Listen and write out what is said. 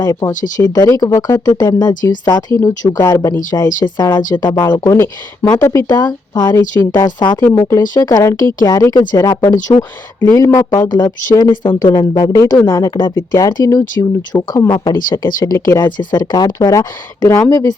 પહોંચે છે. દરેક વખત તેમના જીવ સાથેનો જુગાર બની જાય છે. શાળા જતા બાળકોને માતા પિતા ભારે ચિંતા સાથે મોકલે છે, કારણ કે ક્યારેક જરા પણ જો લીલમાં પગ લપસે અને સંતુલન બગડે તો નાનકડા વિદ્યાર્થીનું જીવનું જોખમમાં પડી શકે છે. એટલે કે રાજ્ય સરકાર દ્વારા ગ્રામ્ય.